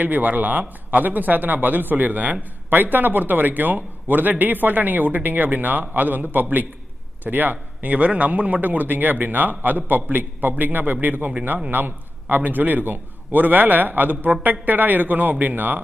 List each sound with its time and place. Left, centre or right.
0.0 s a man's voice: right